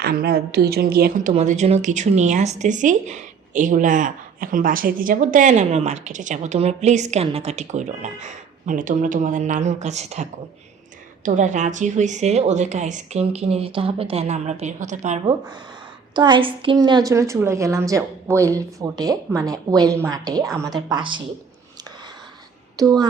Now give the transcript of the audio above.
আমরা দুইজন গিয়ে এখন তোমাদের জন্য কিছু নিয়ে আসতেছি, এগুলা এখন বাসায় দিয়ে যাবো, দেন আমরা মার্কেটে যাব। তোমরা প্লিজ কান্নাকাটি করো না, মানে তোমরা তোমাদের নানুর কাছে থাকো। তো ওরা রাজি হয়েছে, ওদেরকে আইসক্রিম কিনে দিতে হবে, দেন আমরা বের হতে পারবো। তো আইসক্রিম নেওয়ার জন্য চলে গেলাম যে ওয়েল ফোর্টে, মানে ওয়েল মার্টে, আমাদের পাশেই। তো।